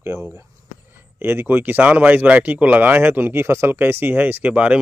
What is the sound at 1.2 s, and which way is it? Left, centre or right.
Speech, right.